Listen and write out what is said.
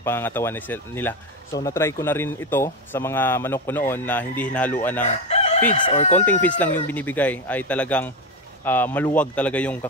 Pangangatawan nila. So na-try ko na rin ito sa mga manok ko noon na hindi hinahaluan ng feeds or konting feeds lang yung binibigay ay talagang maluwag talaga yung